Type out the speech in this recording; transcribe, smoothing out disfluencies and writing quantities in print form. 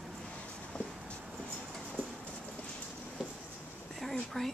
Very bright.